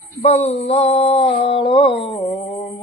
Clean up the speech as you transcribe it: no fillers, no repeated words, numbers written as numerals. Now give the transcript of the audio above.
बल्लाळो.